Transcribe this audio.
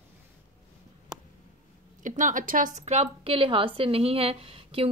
इतना अच्छा स्क्रब के लिहाज से नहीं है। क्यों?